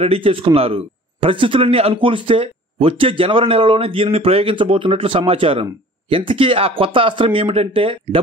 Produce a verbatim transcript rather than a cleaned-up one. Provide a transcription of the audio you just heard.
Ready చేసుకున్నారు. పరిస్థితులన్నీ అనుకూలిస్తే వచ్చే జనవరి నెలలోనే దీనిని ప్రయోగించబోతున్నట్లు సమాచారం. ఇంతకీ ఆ కొత్త అస్త్రం ఏమిటంటే?